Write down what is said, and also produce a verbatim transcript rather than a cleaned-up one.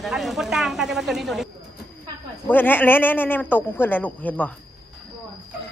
อันคนต่างกันแต่ว่าตัวนี้ตัวนี้ บ่เห็นแฮะเน่เน่เน่มันตกของเพื่อนแล้วลูกเห็นบ่